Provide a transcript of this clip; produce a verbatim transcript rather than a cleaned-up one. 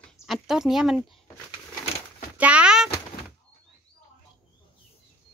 อันต้นเนี้ยมัน จ้า